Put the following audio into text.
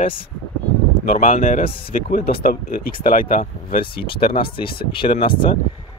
RS, normalny RS, zwykły, dostał XT Lite'a w wersji 14 i 17.